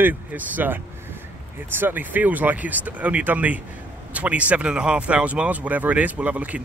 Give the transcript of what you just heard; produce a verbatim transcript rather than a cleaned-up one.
It's, uh, it certainly feels like it's only done the twenty-seven and a half thousand miles, whatever it is. We'll have a look in.